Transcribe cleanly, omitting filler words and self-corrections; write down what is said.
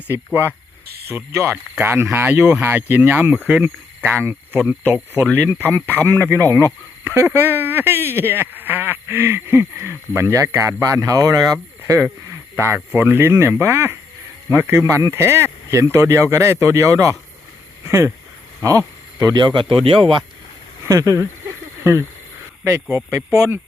10 กว่า สุดยอดการหาอยู่หากินยามมื้อคืนกลางฝนตกฝนลิ้นพำๆนะพี่น้องเนาะ บรรยากาศบ้านเฮานะครับ ตากฝนลิ้นเนี่ยบ้า มันคือมันแท้ เห็นตัวเดียวก็ได้ตัวเดียวเนาะ เอาตัวเดียวกับตัวเดียววะ ได้กบไปป่น